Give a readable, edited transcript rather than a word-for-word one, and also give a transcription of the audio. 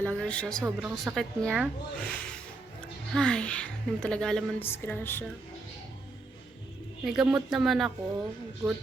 Talaga siya. Sobrang sakit niya. Ay, hindi mo talaga alam ang disgrasya. May gamot naman ako. Good.